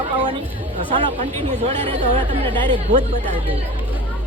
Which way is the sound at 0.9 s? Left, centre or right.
Right.